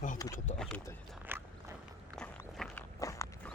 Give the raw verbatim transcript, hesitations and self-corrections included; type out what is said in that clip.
아, 놓쳤다. 아, 저기 있다, 저기 있다.